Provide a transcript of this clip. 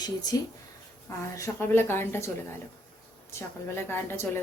বসিয়েছি। আর সকালবেলা কারেন্টটা চলে গেল, সকালবেলা কারেন্টটা চলে।